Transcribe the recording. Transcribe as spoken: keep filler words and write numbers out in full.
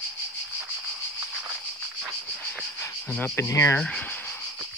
And up in here,